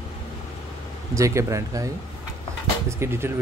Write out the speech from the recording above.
जेके brand का है। इसकी डिटेल।